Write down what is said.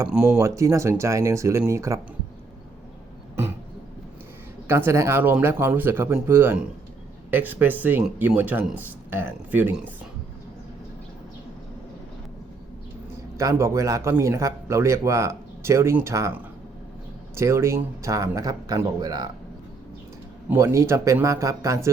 หมวดที่น่าสนใจในหนังสือเล่มนี้ครับ การแสดงอารมณ์และความรู้สึกครับเพื่อนๆ expressing emotions and feelings การบอกเวลาก็มีนะครับ เราเรียกว่า telling time telling time นะครับ การบอกเวลา หมวดนี้จำเป็นมากครับ การซื้อ